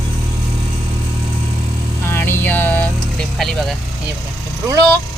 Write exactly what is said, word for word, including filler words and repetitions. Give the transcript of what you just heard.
आणि अं, इकडे खाली बघा, हे बघा ब्रुनो.